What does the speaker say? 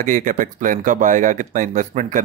कि ये capex plan कब आएगा, कितना इन्वेस्टमेंट।